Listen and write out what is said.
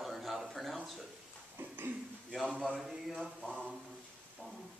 Learn how to pronounce it. Yum ba da bum bum.